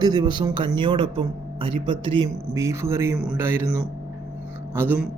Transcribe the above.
ദിവസം കഞ്ഞിയോടൊപ്പം അരിപ്പത്തിരിയും ബീഫ് കറിയും ഉണ്ടായിരുന്നു. അതും.